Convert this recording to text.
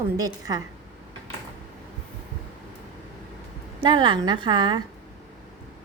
มเด็จค่ะ ด้านหลังนะคะ